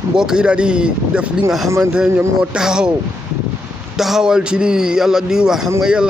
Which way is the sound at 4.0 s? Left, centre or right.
Centre.